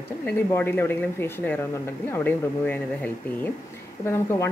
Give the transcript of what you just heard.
അല്ലെങ്കിൽ ബോഡിയിൽ എവിടെയെങ്കിലും ഫേഷ്യൽ ഹെയർ ഉണ്ടെങ്കിൽ അവിടെയും റിമൂവ് ചെയ്യാൻ ഇത് ഹെൽപ്പ് ചെയ്യും. ഇപ്പോൾ നമുക്ക് 1